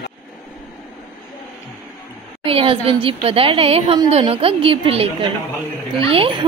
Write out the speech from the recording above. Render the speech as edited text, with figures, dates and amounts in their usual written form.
मेरे हस्बैंड जी पधार रहे हम दोनों का गिफ्ट लेकर। तो ये।